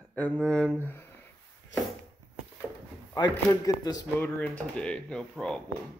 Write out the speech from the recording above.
And then I could get this motor in today, no problem.